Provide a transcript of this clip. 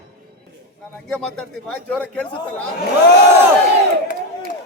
ನಾನು ಹಂಗೆ ಮಾತಾಡ್ತೀನಿ, ಬಾಯ್ ಜೋರಾಗಿ ಕೇಳಿಸುತ್ತಲ್ಲ.